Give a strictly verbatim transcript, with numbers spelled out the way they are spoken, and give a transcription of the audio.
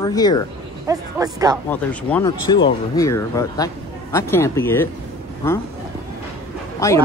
Over here. Let's, let's go. Well, there's one or two over here, but that, that can't be it. Huh? Wait a